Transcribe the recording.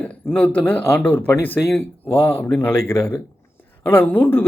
இன்னொருத்தனை ஆண்டவர் பணி செய் வா அப்படின்னு அழைக்கிறாரு. ஆனால் மூன்று